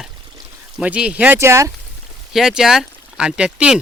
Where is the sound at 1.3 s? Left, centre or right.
Right.